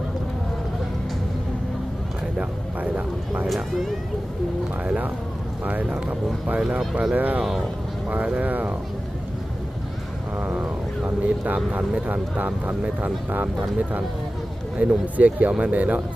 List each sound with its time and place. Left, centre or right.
2.4 s speech: right
3.4 s speech: centre
5.6 s speech: right
7.2 s speech: right
10.4 s speech: right